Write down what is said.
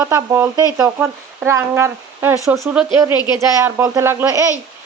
কথা বলতেই তখন রাঙ্গার শ্বশুরও রেগে যায় আর বলতে লাগলো, এই।